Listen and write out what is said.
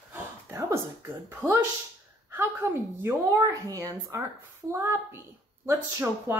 That was a good push. How come your hands aren't floppy? Let's show